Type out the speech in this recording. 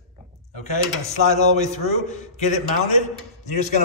Okay, you're gonna slide all the way through, get it mounted, and you're just gonna